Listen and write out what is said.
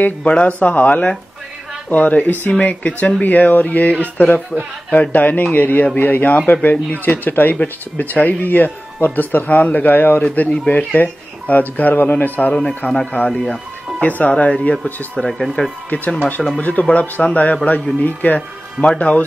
एक बड़ा सा हॉल है और इसी में किचन भी है और ये इस तरफ डाइनिंग एरिया भी है। यहाँ पे नीचे चटाई बिछाई हुई है और दस्तरखान लगाया और इधर ही बैठ के आज घर वालों ने सारों ने खाना खा लिया। ये सारा एरिया कुछ इस तरह का। इनका किचन माशाल्लाह मुझे तो बड़ा पसंद आया, बड़ा यूनिक है, मड हाउस।